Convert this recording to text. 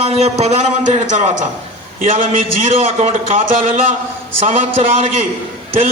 ప్రధానమంత్రి అయిన తర్వాత ఇవాళ మీ జీరో అకౌంట్ ఖాతాలలో సంవత్సరానికి.